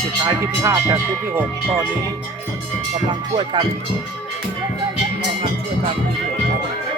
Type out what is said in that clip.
สุดท้ายคลิปที่5แต่คลิปที่6ตอนนี้ กำลังช่วยกัน ยิงหมดครับ